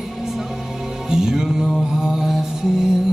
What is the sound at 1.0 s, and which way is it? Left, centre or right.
Music, centre.